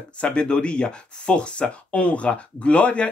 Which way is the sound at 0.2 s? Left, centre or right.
Left.